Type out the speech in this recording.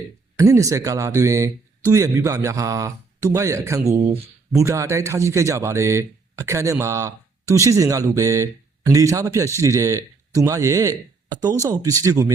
အနှစ်20ကာလအတွင်းသူ့ရဲ့မိဘများဟာသူမရဲ့အခန်းကိုမူလအတိုင်းထားရှိခဲ့ကြပါတယ်။အခန်းထဲမှာသူရှိစဉ်ကလိုပဲအနေထားမပြတ်ရှိနေတဲ့သူမရဲ့အသုံးဆောင်ပစ္စည်းတွေကိုမြင်